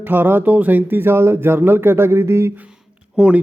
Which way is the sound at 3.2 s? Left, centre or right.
Right.